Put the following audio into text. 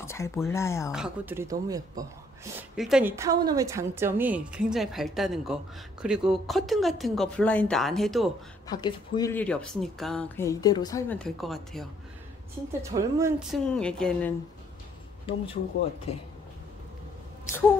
잘 몰라요. 가구들이 너무 예뻐. 일단 이 townhome의 장점이 굉장히 밝다는 거. 그리고 커튼 같은 거 블라인드 안 해도 밖에서 보일 일이 없으니까 그냥 이대로 살면 될 것 같아요. 진짜 젊은 층에게는 너무 좋을 것 같아. 소.